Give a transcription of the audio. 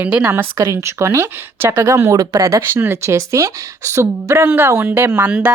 నమస్కరించుకొని చక్కగా 3 ప్రదక్షిణలు చేసి శుభ్రంగా ఉండే మందార.